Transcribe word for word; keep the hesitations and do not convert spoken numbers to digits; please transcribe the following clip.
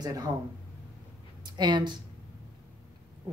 At home. And